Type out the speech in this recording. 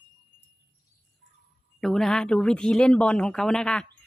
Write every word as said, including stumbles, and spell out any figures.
ดูนะคะ ดูวิธีเล่นบอลของเขานะคะ